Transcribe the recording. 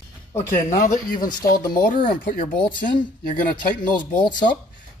Okay, now that you've installed the motor and put your bolts in, you're going to tighten those bolts up.